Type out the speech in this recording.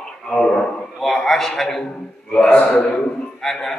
Allah. Wa asyhadu. Wa asyhadu. Anna.